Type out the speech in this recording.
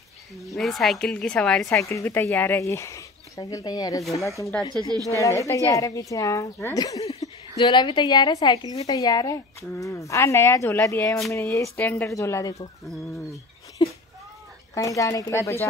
मेरी साइकिल की सवारी, साइकिल भी तैयार है। ये साइकिल तैयार है, झोला चिमटा अच्छे से स्टैंड है, तैयार है पीछे। हाँ झोला भी तैयार है, साइकिल भी तैयार है। नया झोला दिया है मम्मी ने, ये स्टैंडर्ड झोला देखो। कहीं जाने के लिए।